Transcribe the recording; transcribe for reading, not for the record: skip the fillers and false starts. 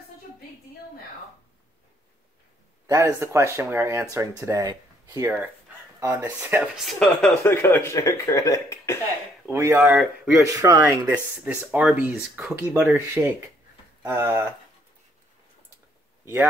Such a big deal now. That is the question we are answering today here on this episode of The Kosher Critic. Okay. We are trying this Arby's cookie butter shake. Yeah.